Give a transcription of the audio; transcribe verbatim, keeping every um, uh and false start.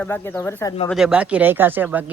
બાકી તો વરસાદમાં બધે બાકી રાખ્યા છે બાકી.